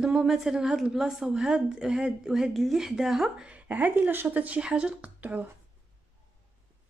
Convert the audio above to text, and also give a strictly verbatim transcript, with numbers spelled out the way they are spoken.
نخدموا مثلا هاد البلاصة وهاد هاد وهاد اللي حداها، عادي الا شاطت شي حاجة نقطعوه.